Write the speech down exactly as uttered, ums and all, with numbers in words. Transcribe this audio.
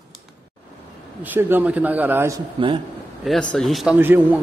E chegamos aqui na garagem, né? Essa, a gente tá no G um.